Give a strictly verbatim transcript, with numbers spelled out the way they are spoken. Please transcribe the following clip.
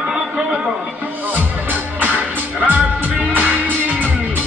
Looked over and I've seen.